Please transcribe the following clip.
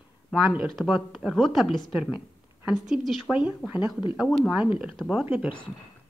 معامل ارتباط الرتب لسبيرمان. هنسيب دي شوية وهناخد الأول معامل ارتباط لبيرسون.